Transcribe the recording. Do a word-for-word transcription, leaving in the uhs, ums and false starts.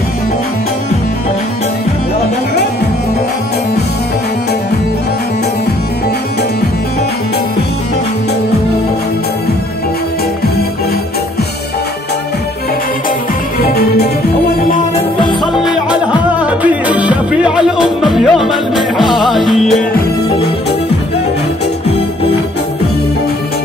أول ما نصلي على الهادي شفيع الأمة بيوم الميعاد.